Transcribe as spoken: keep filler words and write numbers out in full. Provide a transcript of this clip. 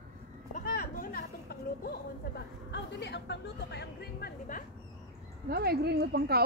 Baka mo na atong pangluto unsa ba? Aw, dili ang pangluto kay ang green man, di ba? Na may green nga pangkaon.